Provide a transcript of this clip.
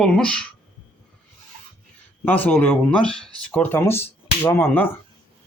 Olmuş. Nasıl oluyor bunlar? Sigortamız zamanla.